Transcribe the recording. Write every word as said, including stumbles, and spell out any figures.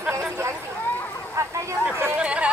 あ、大丈夫です。